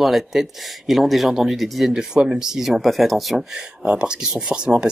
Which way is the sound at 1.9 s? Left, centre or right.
Centre.